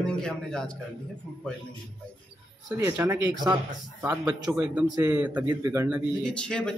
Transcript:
की हमने जांच कर ली है, फूड पॉइजनिंग नहीं पाई गई। सर, ये अचानक एक साथ 7 बच्चों का एकदम से तबीयत बिगड़ना भी। देखिए, 6।